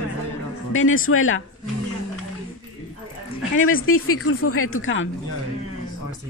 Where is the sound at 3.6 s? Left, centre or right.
Left.